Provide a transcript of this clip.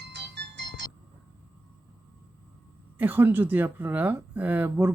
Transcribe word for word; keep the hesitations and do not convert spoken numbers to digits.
এখন যদি আপনারা বর্গ।